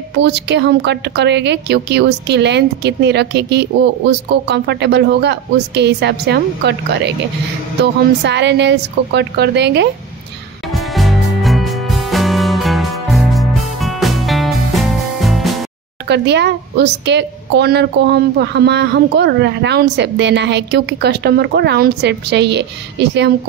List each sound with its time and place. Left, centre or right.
0.2 s a woman's voice: right
10.7 s music: centre
16.1 s a woman's voice: right